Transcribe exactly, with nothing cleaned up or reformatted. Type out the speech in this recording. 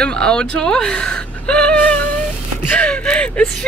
Im Auto. Es